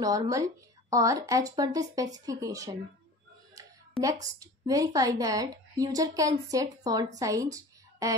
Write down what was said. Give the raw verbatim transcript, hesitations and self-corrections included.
Normal or as per the specification. Next, verify that user can set font size.